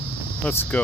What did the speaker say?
Let's go.